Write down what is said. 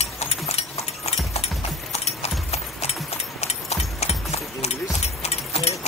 Speak English?